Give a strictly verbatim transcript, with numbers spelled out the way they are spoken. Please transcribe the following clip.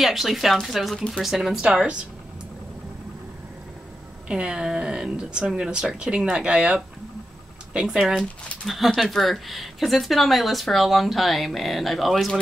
Actually found, because I was looking for cinnamon stars, and so I'm gonna start kitting that guy up. Thanks, Erin, for, because it's been on my list for a long time and I've always wanted.